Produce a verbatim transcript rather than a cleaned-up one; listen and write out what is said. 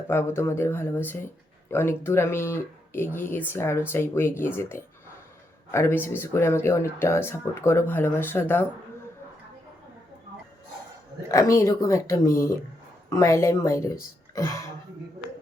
পাবো তোমাদের ভালোবাসায়। অনেক দূর আমি এগিয়ে গেছি, আরও চাইবো এগিয়ে যেতে। আর বেশি বেশি করে আমাকে অনেকটা সাপোর্ট করো, ভালোবাসা দাও। আমি এরকম একটা মেয়ে, my life my rules.